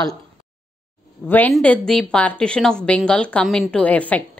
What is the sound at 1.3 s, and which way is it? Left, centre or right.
A woman's voice, centre.